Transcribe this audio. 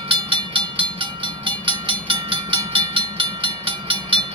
(no speech)